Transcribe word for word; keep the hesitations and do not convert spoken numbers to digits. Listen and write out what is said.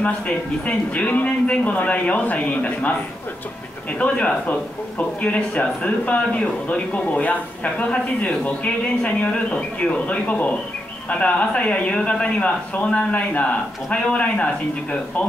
ましてにせんじゅうにねんぜん後のダイヤを再現いたします。当時は特急列車スーパービュー踊り子号やひゃくはちじゅうご系電車による特急踊り子号、また朝や夕方には湘南ライナー、おはようライナー新宿、ホー